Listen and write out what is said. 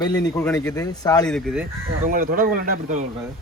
மெல்லினி குழுக்கணிக்குது, சாலி இருக்குது. உங்களை தொடர்பு கொள்ளா எப்படி தொடர்பு கொள்றது?